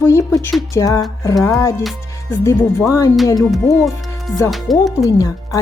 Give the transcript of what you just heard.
Свої почуття, радість, здивування, любов, захоплення.